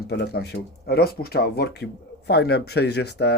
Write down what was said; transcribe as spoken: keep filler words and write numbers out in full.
Pelet nam się rozpuszcza, worki fajne, przejrzyste.